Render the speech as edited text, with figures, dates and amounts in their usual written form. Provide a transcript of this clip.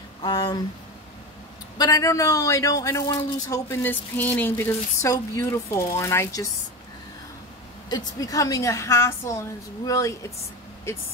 But I don't know. I don't want to lose hope in this painting because it's so beautiful, and it's becoming a hassle, and it's really, it's